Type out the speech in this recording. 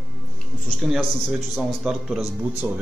U suštini ja sam se već u samom startu razbucao.